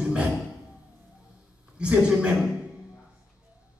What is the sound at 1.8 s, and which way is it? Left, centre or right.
Speech, centre.